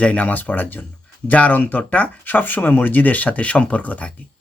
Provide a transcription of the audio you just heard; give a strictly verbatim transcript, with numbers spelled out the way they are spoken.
যায় নামাজ পড়ার জন্য, যার অন্তরটা সবসময় মসজিদের সাথে সম্পর্ক থাকে।